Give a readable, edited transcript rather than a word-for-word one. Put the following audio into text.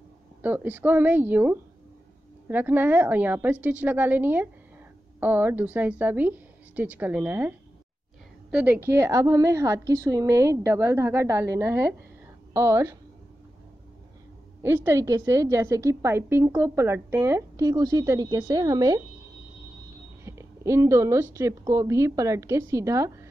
तो इसको हमें यूँ रखना है और यहाँ पर स्टिच लगा लेनी है और दूसरा हिस्सा भी स्टिच कर लेना है। तो देखिए अब हमें हाथ की सुई में डबल धागा डाल लेना है और इस तरीके से जैसे कि पाइपिंग को पलटते हैं ठीक उसी तरीके से हमें इन दोनों स्ट्रिप को भी पलट के सीधा।